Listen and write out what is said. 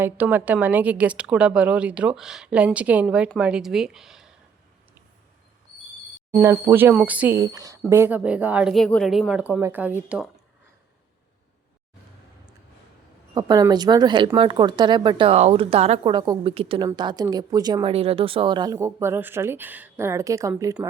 ಇತ್ತು. ಮತ್ತು ಮನೆಗೆ ಗೆಸ್ಟ್ ಕೂಡ ಬರೋರಿದ್ದರು, ಲಂಚ್ಗೆ ಇನ್ವೈಟ್ ಮಾಡಿದ್ವಿ. ನಾನು ಪೂಜೆ ಮುಗಿಸಿ ಬೇಗ ಬೇಗ ಅಡುಗೆಗೂ ರೆಡಿ ಮಾಡ್ಕೊಬೇಕಾಗಿತ್ತು. ಪಾಪ ನಮ್ಮ ಯಜಮಾನ್ರು ಹೆಲ್ಪ್ ಮಾಡಿಕೊಡ್ತಾರೆ, ಬಟ್ ಅವರು ದಾರ ಕೊಡೋಕೆ ಹೋಗ್ಬೇಕಿತ್ತು ನಮ್ಮ ತಾತನಿಗೆ ಪೂಜೆ ಮಾಡಿರೋದು. ಸೊ ಅವ್ರು ಅಲ್ಲಿಗೆ ಹೋಗಿ ಬರೋಷ್ಟರಲ್ಲಿ ನಾನು ಅಡುಗೆ ಕಂಪ್ಲೀಟ್.